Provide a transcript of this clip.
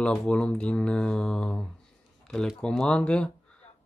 La volum din telecomandă.